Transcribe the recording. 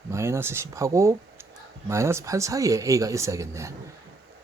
마이너스 10하고 마이너스 8 사이에 a가 있어야겠네.